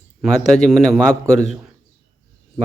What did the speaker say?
માતાજી, મને માફ કરજો.